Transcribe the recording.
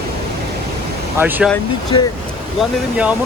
Aşağı indikçe ulan dedim yağmur.